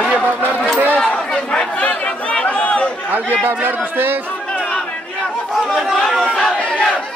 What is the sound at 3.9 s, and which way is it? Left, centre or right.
Speech, right.